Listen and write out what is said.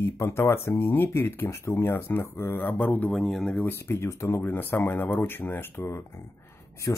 И понтоваться мне не перед кем, что у меня оборудование на велосипеде установлено самое навороченное, что все,